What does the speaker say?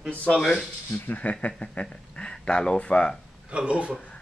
Sale. Talofa. Talofa.